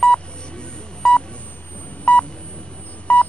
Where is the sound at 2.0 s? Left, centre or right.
Left.